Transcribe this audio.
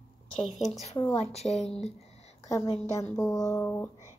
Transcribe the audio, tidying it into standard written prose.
Okay, thanks for watching. Comment down below.